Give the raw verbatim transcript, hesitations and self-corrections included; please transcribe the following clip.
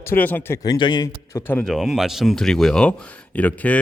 트레 상태 굉장히 좋다는 점 말씀드리고요. 이렇게.